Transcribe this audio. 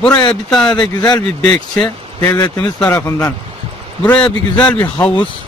Buraya bir tane de güzel bir bekçi devletimiz tarafından. Buraya bir güzel bir havuz.